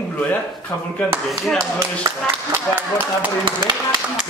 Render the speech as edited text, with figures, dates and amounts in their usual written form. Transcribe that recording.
Вилоят қабул кард. Ин аз барои шумо. Ва бор табрик мекунем.